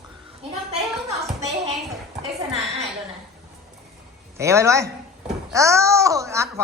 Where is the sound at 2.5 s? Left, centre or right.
Right.